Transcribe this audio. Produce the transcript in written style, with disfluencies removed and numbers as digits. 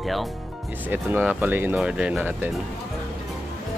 Is ito na nga pala yung in-order natin.